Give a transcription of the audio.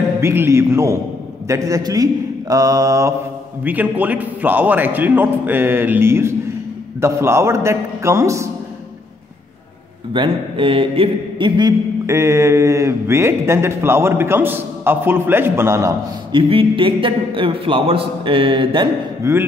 Big leaf, no, that is actually we can call it flower actually, not leaves. The flower that comes when if we wait, then that flower becomes a full-fledged banana. If we take that flowers, then we will